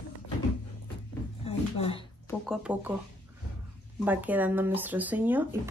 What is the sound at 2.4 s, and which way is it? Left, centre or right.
Speech, centre.